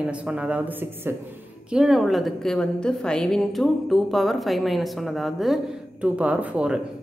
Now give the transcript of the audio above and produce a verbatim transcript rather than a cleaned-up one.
Minus one அதாவது six. கீழே உள்ளதுக்கு வந்து five into two power five minus one அதாவது two power four.